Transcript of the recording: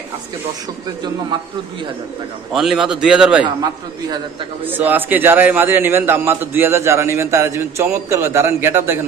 আজকে দর্শকদের জন্য মাত্র 2000 টাকা ভাই। অনলি মাত্র 2000 ভাই? হ্যাঁ, মাত্র 2000 টাকা। সো আজকে যারা এই মাদিরা নেবেন দাম মাত্র 2000, যারা নেবেন তারা যাবেন চমৎকার। দাঁড়ান, গেটআপ দেখেন।